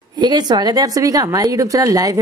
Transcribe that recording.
ठीक है, स्वागत है आप सभी का हमारे YouTube channel live.